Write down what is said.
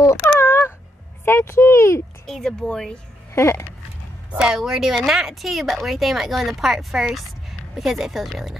Aw, so cute. He's a boy. So we're doing that too, but we're thinking about going to the park first because it feels really nice.